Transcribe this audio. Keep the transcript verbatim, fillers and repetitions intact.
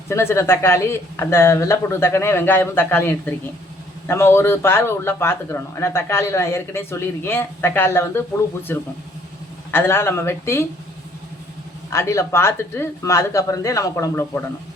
சின்ன சின்ன தக்காளி, அந்த வெள்ளைப்பூண்டு தக்கனே வெங்காயமும் தக்காளியும் எடுத்திருக்கேன். நம்ம ஒரு பார்வை உள்ளே பார்த்துக்கிறணும். ஏன்னா தக்காளியில் நான் ஏற்கனவே சொல்லியிருக்கேன், தக்காளியில் வந்து புழு பூச்சிருக்கும். அதனால் நம்ம வெட்டி அடியில் பார்த்துட்டு நம்ம அதுக்கப்புறந்தே நம்ம குழம்புல போடணும்.